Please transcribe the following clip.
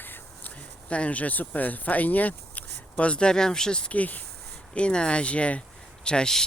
Także super fajnie. Pozdrawiam wszystkich i na razie cześć.